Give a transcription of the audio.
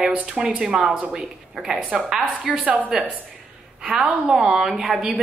It was 22 miles a week. Okay, so ask yourself this. How long have you been